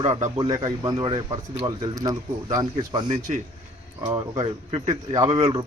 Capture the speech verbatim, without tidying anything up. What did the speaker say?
కూడా డబ్బులు లేక ఇబ్బంది పడే పరిస్థితి వాళ్ళు తెలిపినందుకు దానికి స్పందించి ఆ, ఒక ఫిఫ్టీ యాభై వేల రూపాయలు.